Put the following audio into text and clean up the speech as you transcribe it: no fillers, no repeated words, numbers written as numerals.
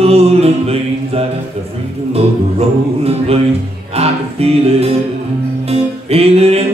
Rolling plains, I got the freedom of the rolling plains. I can feel it in.